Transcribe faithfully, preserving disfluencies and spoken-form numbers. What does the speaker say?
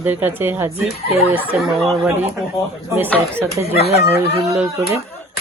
কাছে হাজির, কেউ এসছে মামার বাড়ি, বেশ একসাথে জমে হই হুল্লোড় করে।